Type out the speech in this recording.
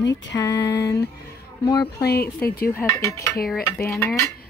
Only 10. More plates. They do have a carrot banner.